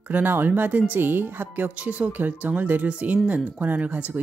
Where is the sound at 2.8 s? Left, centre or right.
Right.